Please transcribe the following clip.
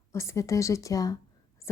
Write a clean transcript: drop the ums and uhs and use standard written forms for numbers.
Освяти життя.